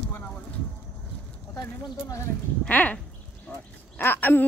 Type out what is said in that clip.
হ্যাঁ।